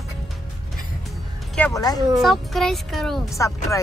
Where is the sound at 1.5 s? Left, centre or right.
Centre.